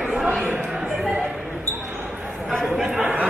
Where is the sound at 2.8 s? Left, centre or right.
Centre.